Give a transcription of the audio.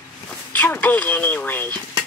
Too big anyway.